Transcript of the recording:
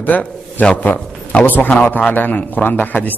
Жалпы Алла субханала тағаланың Құранда, хадис.